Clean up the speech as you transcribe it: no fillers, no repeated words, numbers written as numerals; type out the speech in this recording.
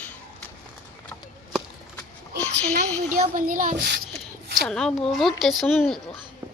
ಇದು ಚೆನ್ನಾಗಿ ವಿಡಿಯೋ ಬಂದಿಲ್ಲ ಅನ್ಸುತ್ತೆ. ಚೆನ್ನಾಗಿ ಬರುತ್ತೆ, ಸುಮ್ಮನೆ.